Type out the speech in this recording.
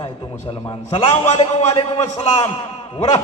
तो मुसलमान. सलाम वालेकुम, वालेकुम अस्सलाम.